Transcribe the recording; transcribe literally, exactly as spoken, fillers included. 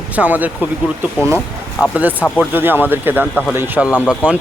হচ্ছে আমাদের খুবই গুরুত্বপূর্ণ। আপনাদের সাপোর্ট যদি আমাদেরকে দেন, তাহলে ইনশাল্লাহ আমরা।